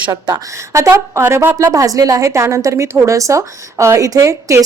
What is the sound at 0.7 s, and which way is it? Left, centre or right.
Speech, right.